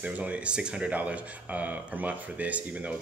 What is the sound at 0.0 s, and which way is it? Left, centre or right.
Speech, centre.